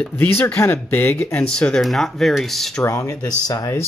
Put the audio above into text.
These are kind of big, and so they're not very strong at this size.